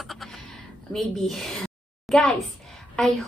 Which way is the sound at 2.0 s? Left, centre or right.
Centre.